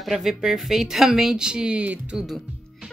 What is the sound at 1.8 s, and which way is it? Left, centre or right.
Speech, right.